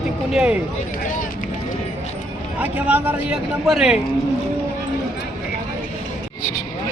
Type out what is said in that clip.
कुणी आहे? अख्ख्या बाजारात एक नंबर आहे.